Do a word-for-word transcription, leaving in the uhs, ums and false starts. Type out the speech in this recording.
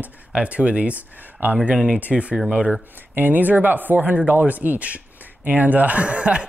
I have two of these. Um, you're gonna need two for your motor. And these are about four hundred dollars each. And uh,